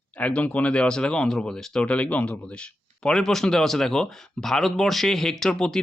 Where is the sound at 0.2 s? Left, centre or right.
Left; by 1.8 s centre.